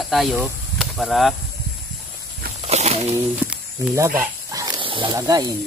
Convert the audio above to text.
Tayo para may nilaga, lalagain.